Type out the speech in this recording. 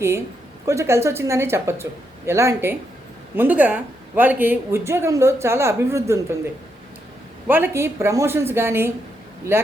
కొంచెం కలిసి వచ్చిందనే చెప్పచ్చు. ఎలా అంటే ముందుగా వాళ్ళకి ఉద్యోగంలో చాలా అభివృద్ధి ఉంటుంది. వాళ్ళకి ప్రమోషన్స్ కానీ.